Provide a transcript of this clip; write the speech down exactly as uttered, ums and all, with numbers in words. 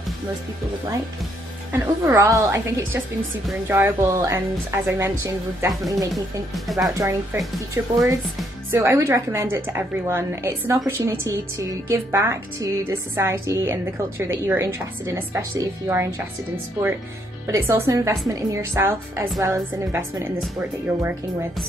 most people would like. And overall, I think it's just been super enjoyable, and as I mentioned, will definitely make me think about joining future boards. So I would recommend it to everyone. It's an opportunity to give back to the society and the culture that you are interested in, especially if you are interested in sport. But it's also an investment in yourself as well as an investment in the sport that you're working with.